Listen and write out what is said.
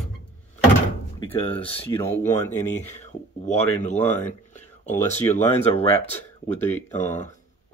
because you don't want any water in the line unless your lines are wrapped with the